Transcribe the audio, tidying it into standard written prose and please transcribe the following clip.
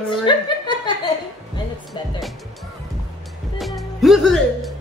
Mine looks better.